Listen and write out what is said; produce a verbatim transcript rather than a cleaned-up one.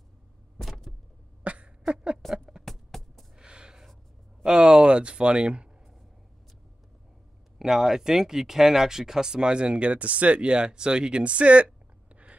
Oh, that's funny. Now, I think you can actually customize it and get it to sit. Yeah, so he can sit.